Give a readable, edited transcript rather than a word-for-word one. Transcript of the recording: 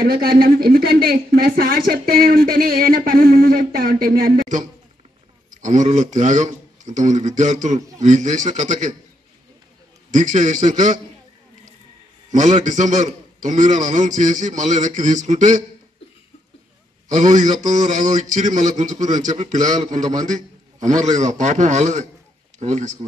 గర్వకారణం. ఎందుకంటే మన సార్ చెప్తేనే ఉంటేనే ఏదైనా పనులు ముందు జరుగుతూ ఉంటాయి. మీ అందరూ అమరుల త్యాగం, కొంతమంది విద్యార్థులు వీళ్ళు చేసిన కథకే దీక్ష చేసినాక మళ్ళీ డిసెంబర్ 9 నాడు అనౌన్స్ చేసి మళ్ళీ వెనక్కి తీసుకుంటే అగో ఇది వస్తుందో రాదో ఇచ్చిరి మళ్ళీ గుంజుకురు అని చెప్పి పిల్లగాళ్ళు కొంతమంది అమరులు కదా, పాపం వాళ్ళదే ఎవరు తీసుకున్నారు.